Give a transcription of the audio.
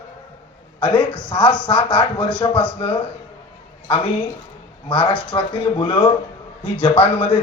अनेक 6, 7, 8 वर्षापासनं आम्ही महाराष्ट्रातील मुलं ही जपानमध्ये.